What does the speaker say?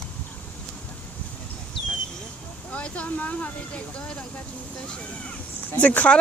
Oh, I told Mom how they did good on catching fish. Is it caught?